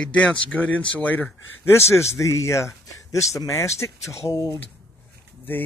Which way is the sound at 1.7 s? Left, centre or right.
Left.